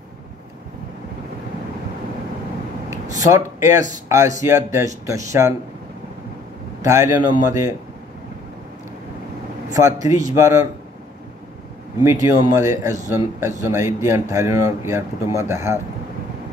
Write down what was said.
South East Asia dec 10cán Thailandor mazé 35 baror mitingor mazé ezzon ezzon aiyér de yián Thailandor airportor mazé dehár.